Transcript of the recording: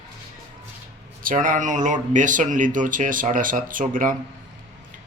ચણાનો લોટ બેસન લીધો છે 750 ગ્રામ.